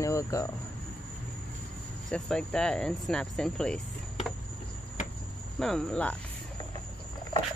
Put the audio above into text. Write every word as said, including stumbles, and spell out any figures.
It will go just like that and snaps in place. Boom, locks.